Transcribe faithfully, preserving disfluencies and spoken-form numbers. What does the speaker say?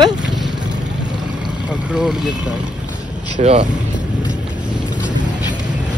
अखरोट गिरता है। अच्छा।